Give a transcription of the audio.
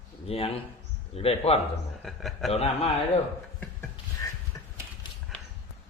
อิหยังอยากได้พรซั่นบ่เดี๋ยวน้ำมาให้เด้อ